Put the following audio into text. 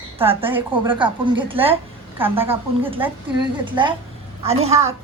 तर आता हे खोबरं कापून घेतलंय, कांदा कापून घेतलाय, तीळ घेतलाय आणि हा.